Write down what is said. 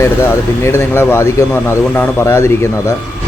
അത് പിന്നീട് നിങ്ങളെ ബാധിക്കുമെന്ന് പറഞ്ഞു. അതുകൊണ്ടാണ് പറയാതിരിക്കുന്നത്.